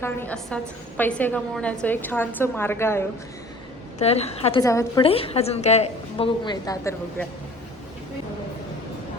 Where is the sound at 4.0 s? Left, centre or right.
Centre.